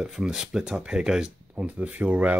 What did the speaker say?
From the split up here goes onto the fuel rail.